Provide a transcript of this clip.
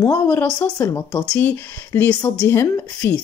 والرصاص المطاطي لصدهم في.